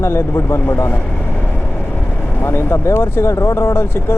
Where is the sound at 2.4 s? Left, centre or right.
Left.